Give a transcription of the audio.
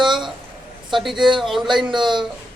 साठी जे ऑनलाईन.